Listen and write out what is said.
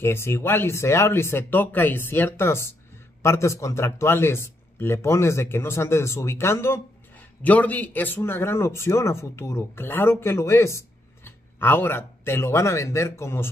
Que es igual y se habla y se toca y ciertas partes contractuales le pones de que no se ande desubicando. Jordi es una gran opción a futuro, claro que lo es. Ahora, te lo van a vender como